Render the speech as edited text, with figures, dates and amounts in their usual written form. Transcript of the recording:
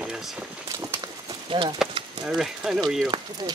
Yes. Yeah. I know you.